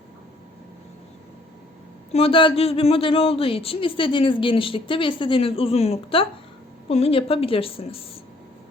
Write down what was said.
Model düz bir model olduğu için istediğiniz genişlikte ve istediğiniz uzunlukta bunu yapabilirsiniz.